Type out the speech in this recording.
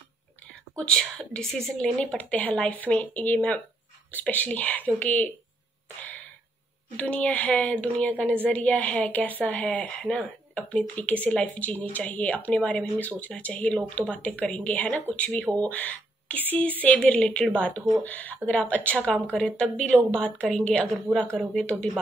कुछ डिसीज़न लेने पड़ते हैं लाइफ में, ये मैं स्पेशली क्योंकि दुनिया है, दुनिया का नज़रिया है कैसा है, है ना, अपने तरीके से लाइफ जीनी चाहिए, अपने बारे में भी सोचना चाहिए। लोग तो बातें करेंगे, है ना, कुछ भी हो, किसी से भी रिलेटेड बात हो, अगर आप अच्छा काम करें तब भी लोग बात करेंगे, अगर बुरा करोगे तो भी बात।